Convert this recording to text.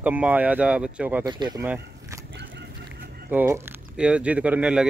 कम्मा आया जा बच्चों का तो खेत में, तो ये जिद करने लगे।